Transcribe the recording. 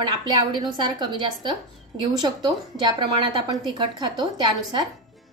पण आपल्या आवडीनुसार कमी जास्त घेऊ शकतो, ज्या प्रमाणात आपण तिखट खातो त्यानुसार.